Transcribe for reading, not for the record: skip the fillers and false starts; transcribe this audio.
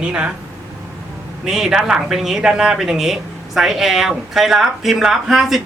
นี่นะ นี่ด้านหลังเป็นอย่างนี้ ด้านหน้าเป็นอย่างนี้ ไซส์ L ใครรับพิมพ์รับ 50